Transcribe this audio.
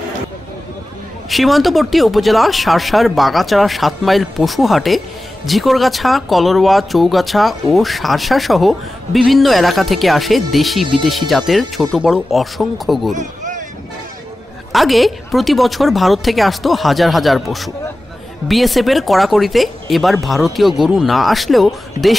সীমান্তবর্তী উপজেলা শার্শার বাগআঁচড়া 7 মাইল পশুহাটে ঝিকরগাছা, কলারোয়া, চৌগাছা ও শার্শা সহ বিভিন্ন এলাকা থেকে আসে দেশি বিদেশি জাতের ছোট বড় অসংখ্য গরু। আগে প্রতি বছর ভারত থেকে আসতো হাজার হাজার পশু। বিএসএফের কড়াকড়িতে এবার ভারতীয় গরু না আসলেও দেশি।